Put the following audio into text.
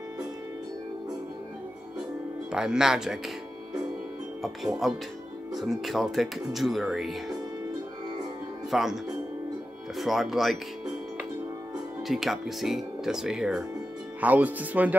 By magic, I pull out some Celtic jewelry from the frog-like teacup. You see, this right here. How is this one done?